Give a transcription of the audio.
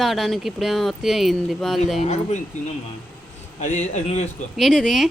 తాగడానికి ఇప్పుడు ఏమో అయింది పాలు తాగినా. రాకపోయింది, తినమ్మా. అది అది నువ్వు వేసుకో. ఏంటిది?